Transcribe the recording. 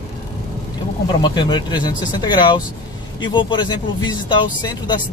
Eu vou comprar uma câmera de 360 graus e vou, por exemplo, visitar o centro da cidade.